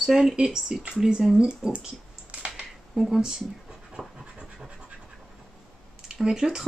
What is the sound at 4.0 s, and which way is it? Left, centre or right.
Pant, centre.